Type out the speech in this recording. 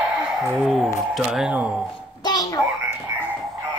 Oh, dino. Dino.